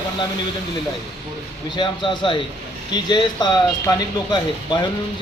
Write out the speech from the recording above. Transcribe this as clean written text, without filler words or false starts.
आम्ही निवेदन दिलेलं आहे. विषय आमचा असा आहे की जे स्थानिक लोक आहेत, बाहेरून.